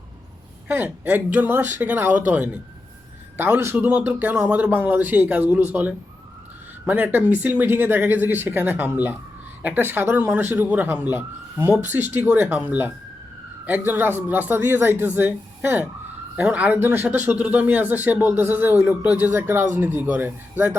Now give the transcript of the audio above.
হ্যাঁ, একজন মানুষ সেখানে আহত হয়নি। তাহলে শুধুমাত্র কেন আমাদের বাংলাদেশে এই কাজগুলো চলে? মানে একটা মিছিল মিটিংয়ে দেখা গেছে কি সেখানে হামলা, একটা সাধারণ মানুষের উপর হামলা, মব সৃষ্টি করে হামলা। একজন রাস্তা দিয়ে যাইতেছে, হ্যাঁ, এখন আরেকজনের সাথে শত্রুতামি আছে, সে বলতেছে যে ওই লোকটা হচ্ছে যে একটা রাজনীতি করে, যাই।